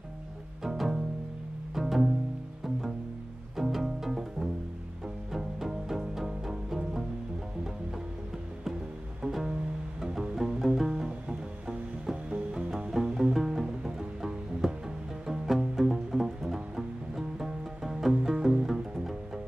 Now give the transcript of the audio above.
(no speech)